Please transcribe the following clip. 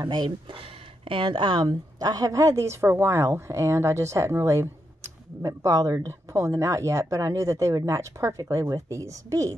I made. And I have had these for a while, and I just hadn't really bothered pulling them out yet, but I knew that they would match perfectly with these beads.